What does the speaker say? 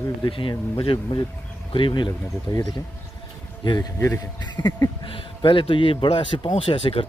देखें, मुझे करीब नहीं लगने देता। ये देखें, ये देखें, ये देखें। पहले तो ये बड़ा ऐसे पाँव से ऐसे करता।